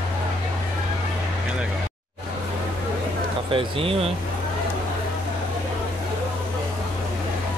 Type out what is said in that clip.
Bem legal. Cafezinho, né?